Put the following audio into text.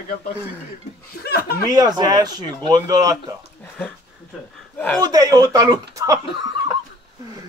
Mi az első gondolata? Ó, de jót aludtam!